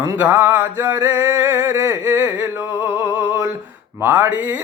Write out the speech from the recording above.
ગંગા જરે રે લોલ માડી.